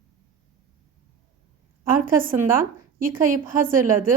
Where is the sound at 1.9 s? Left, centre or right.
Right.